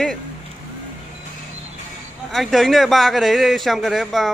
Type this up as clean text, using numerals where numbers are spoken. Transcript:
Anh tính đây ba cái đấy xem cái đấy.